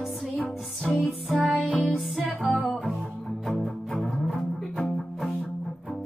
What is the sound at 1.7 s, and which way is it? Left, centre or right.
Music, left.